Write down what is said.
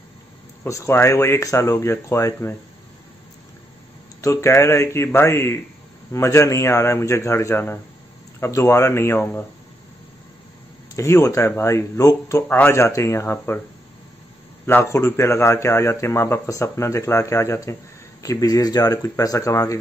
उसको आए हुए 1 साल हो गया कुवैत में, तो कह रहा है कि भाई मज़ा नहीं आ रहा है, मुझे घर जाना है, अब दोबारा नहीं आऊँगा। यही होता है भाई, लोग तो आ जाते हैं यहाँ पर, लाखों रुपये लगा के आ जाते हैं, माँ बाप का सपना दिखला के आ जाते हैं कि विदेश जा रहे, कुछ पैसा कमा के।